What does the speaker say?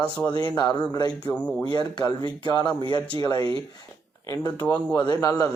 சரஸ்வதியின் அருள் கிடைக்கும். உயர் கல்விக்கான முயற்சிகளை இன்று துவங்குவது நல்லது.